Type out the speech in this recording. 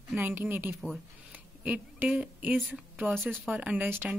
1984. It is process for understanding.